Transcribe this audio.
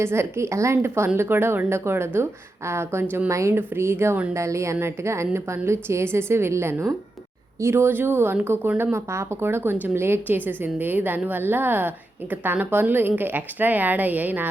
వచ్చేసరికి ఎలాంటి పనులు కూడా ఉండకూడదు, కొంచెం మైండ్ ఫ్రీగా ఉండాలి అన్నట్టుగా అన్ని పనులు చేసేసి వెళ్ళాను. ఈరోజు అనుకోకుండా మా పాప కూడా కొంచెం లేట్ చేసేసింది. దానివల్ల ఇంకా తన పనులు ఇంకా ఎక్స్ట్రా యాడ్ అయ్యాయి. నా.